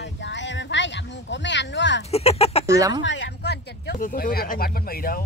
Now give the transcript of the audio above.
Trời, em phái gặm của mấy anh quá. Lắm. Phái gặm của anh Trình chút. Mấy anh có bánh mì đâu.